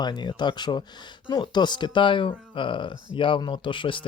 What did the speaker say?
Так що, ну, то з Китаю, явно то щось.